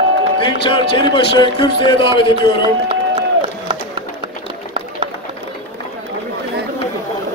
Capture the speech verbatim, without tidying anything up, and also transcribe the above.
Dinçer Çelibaş'ı kürsüye davet ediyorum.